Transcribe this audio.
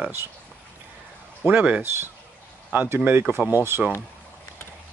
Una vez, ante un médico famoso,